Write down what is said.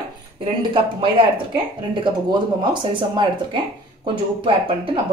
2 cup மைதா எடுத்திருக்கேன், 2 cup கோதுமை மாவு சரிசமமாக எடுத்திருக்கேன். கொஞ்சம் உப்பு ஆட் பண்ணிட்டு நம்ம